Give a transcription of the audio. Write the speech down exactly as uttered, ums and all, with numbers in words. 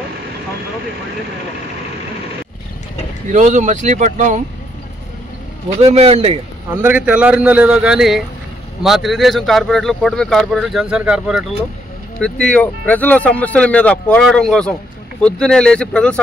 ఈరోజు మచిలీపట్నం ఉదయమే అండి, అందరికీ తెల్లారిందో లేదో కానీ మా తెలుగుదేశం కార్పొరేటర్లు, కూటమి కార్పొరేటర్లు, జనసేన కార్పొరేటర్లు ప్రతి ప్రజల సమస్యల మీద పోరాడడం కోసం పొద్దునే లేచి ప్రజల.